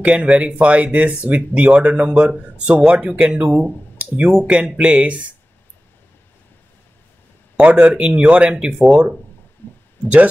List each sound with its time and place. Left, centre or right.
0.0 s speech: centre
7.5 s speech: centre